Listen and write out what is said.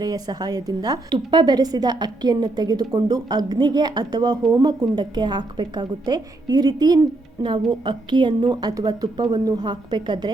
ಸಹಾಯದಿಂದ ತುಪ್ಪ ಬೆರೆಸಿದ ಅಕ್ಕಿಯನ್ನು ತೆಗೆದುಕೊಂಡು ಅಗ್ನಿಗೆ ಅಥವಾ ಹೋಮಕುಂಡಕ್ಕೆ ಹಾಕಬೇಕಾಗುತ್ತೆ. ಈ ರೀತಿ ನಾವು ಅಕ್ಕಿಯನ್ನು ಅಥವಾ ತುಪ್ಪವನ್ನು ಹಾಕಬೇಕಾದ್ರೆ.